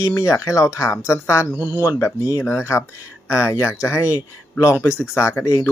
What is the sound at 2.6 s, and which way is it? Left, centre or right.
Speech, left.